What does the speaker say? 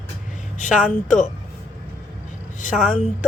शांत शांत.